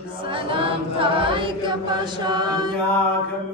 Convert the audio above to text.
ሰላምታ ይገባሻል። እኛ።